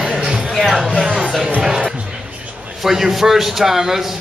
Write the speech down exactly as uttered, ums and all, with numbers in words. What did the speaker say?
For you first timers,